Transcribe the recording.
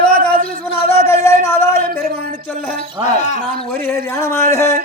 காசி விஸ்வநாதா கைலாய நாதா என் பெருமான் சொல்ல நான் ஒரே தியானமாக.